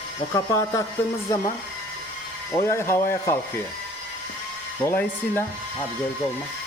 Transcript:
O kapağı taktığımız zaman o yay havaya kalkıyor. Dolayısıyla abi gölge olma.